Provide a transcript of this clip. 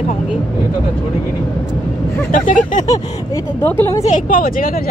खाऊंगी। ये तो छोड़ेगी नहीं। तब तक 2 किलो में से एक पाव बचेगा घर।